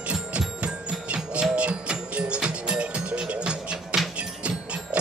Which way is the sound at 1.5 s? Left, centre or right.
Right.